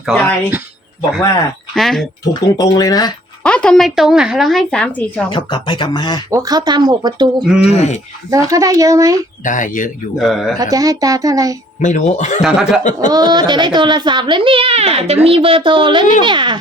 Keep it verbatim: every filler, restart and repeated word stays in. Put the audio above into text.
ยายบอกว่า ฮะ ถูกถูกตรงๆเลยนะ อ๋อทำไมตรงอ่ะ เราให้สามสี่สอง ครับกลับไปกลับมา โอ้เขาทำหกประตู อืม ใช่ เราเขาได้เยอะไหม ได้เยอะอยู่ เออ เขาจะให้ตาเท่าไหร่ ไม่รู้ ต่างเขาเถอะ โอ้จะได้โทรศัพท์แล้วเนี่ย จะมีเบอร์โทรแล้วเนี่ย